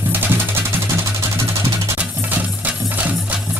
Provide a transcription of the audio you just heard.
(no speech)